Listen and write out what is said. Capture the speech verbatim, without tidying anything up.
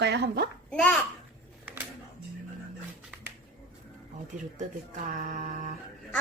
까요, 한번? 네. 어디로 뜯을까?